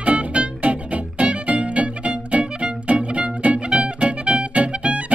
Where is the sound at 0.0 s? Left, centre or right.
Right.